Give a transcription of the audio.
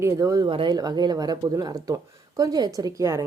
ஏதோ ஒரு வகையில் வரப்போகுதுன்னு அர்த்தம். கொஞ்சம் எச்சரிக்கையாக இருங்க.